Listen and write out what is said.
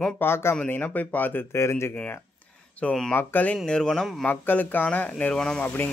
பார்க்காம இருந்தீங்கன்னா போய் பார்த்து தெரிஞ்சுக்குங்க. ஸோ மக்களின் நிறுவனம், மக்களுக்கான நிறுவனம் அப்படிங்கிற.